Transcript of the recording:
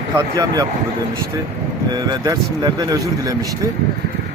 Katliam yapıldı demişti ve Dersimlerden özür dilemişti.